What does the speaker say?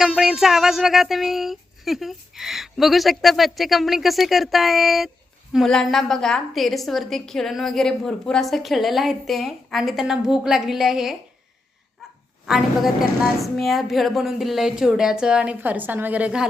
कंपनीचा आवाज बघा तुम्ही बघू शकता, बच्चे कंपनी कसे करतायत. मुलांना बघा, टेरेसवरती खेळून वगैरे भरपूर असं खेळलेलं आहे ते आणि त्यांना भूक लागलेली आहे. आणि बघा, त्यांना आज मी भेळ बनवून दिलेलं आहे चिवड्याचं आणि फरसाण वगैरे घाल.